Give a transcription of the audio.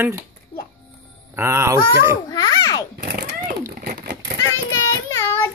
Yeah. Ah, okay. Oh, hi. Hi. My name is.